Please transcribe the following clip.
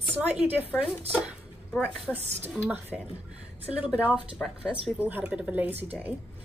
Slightly different breakfast muffin. It's a little bit after breakfast. We've all had a bit of a lazy day.